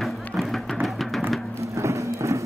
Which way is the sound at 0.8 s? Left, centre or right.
Centre.